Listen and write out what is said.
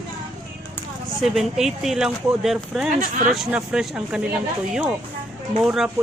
780 lang po, dear friends. Fresh na fresh ang kanilang tuyo. Mura po.